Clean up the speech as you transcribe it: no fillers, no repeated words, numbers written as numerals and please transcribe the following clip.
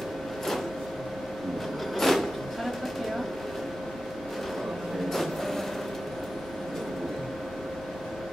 차렷할게요.